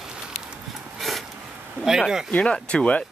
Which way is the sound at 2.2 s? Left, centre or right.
Centre.